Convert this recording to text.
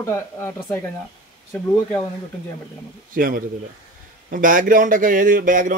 ഡ്രസ്സായി കഴിഞ്ഞാൽ. പക്ഷേ ബ്ലൂ ഒക്കെ ആവുന്നെങ്കിൽ ഒട്ടും ചെയ്യാൻ പറ്റത്തില്ല നമുക്ക്. ചെയ്യാൻ പറ്റത്തില്ല. ബാക്ക്ഗ്രൗണ്ടൊക്കെ ഏത് ബാക്ക്ഗ്രൗണ്ട്?